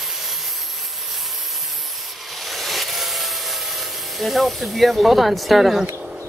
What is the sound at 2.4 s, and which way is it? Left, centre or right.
Rub, centre.